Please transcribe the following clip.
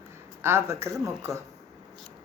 Al bakalım oku.